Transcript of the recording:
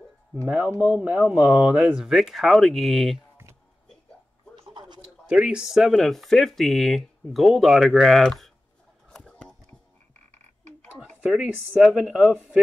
Malmo, Malmo. That is Vic Howdegee. 37 of 50. Gold autograph. 37 of